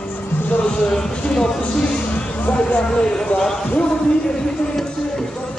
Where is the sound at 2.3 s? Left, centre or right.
Left.